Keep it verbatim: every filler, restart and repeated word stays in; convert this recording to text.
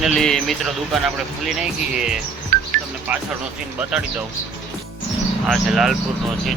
Finally મિત્રો, દુકાન આપણે ખોલી નાખી છે. તમને પાછળનો સીન બતાડી દઉં. આ છે લાલપુરનો સીન.